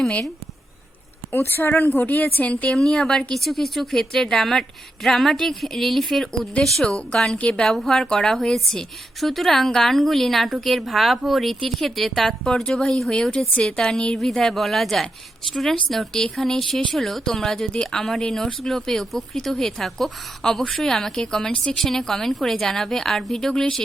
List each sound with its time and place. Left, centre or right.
1.3 s a woman's voice: left
2.6 s a woman's voice: centre
6.8 s a woman's voice: centre
12.5 s a woman's voice: centre